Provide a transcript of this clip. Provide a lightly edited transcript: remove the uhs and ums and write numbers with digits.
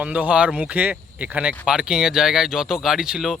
বন্ধ হওয়ার মুখে এখানে পার্কিংয়ের জায়গায় যত গাড়ি ছিল।